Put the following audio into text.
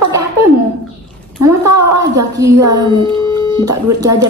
Pakai HP-mu. Mama tahu aja Kia ini minta duit jajan.